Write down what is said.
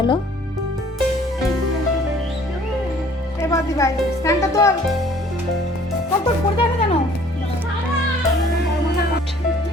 এবার দি ভাই স্ট্যান্ডটা তো তোর পড়ে যাবে কেন?